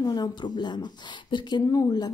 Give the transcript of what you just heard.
Non è un problema, perché nulla.